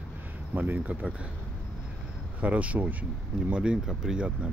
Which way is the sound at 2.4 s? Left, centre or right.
Right.